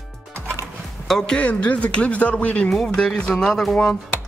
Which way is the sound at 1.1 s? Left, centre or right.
Centre.